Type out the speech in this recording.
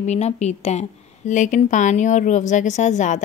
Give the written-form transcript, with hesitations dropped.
भी ना पीते हैं, लेकिन पानी और रूह अफ़ज़ा के साथ ज़्यादा।